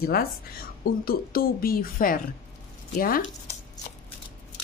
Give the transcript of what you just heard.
Jelas untuk to be fair, ya.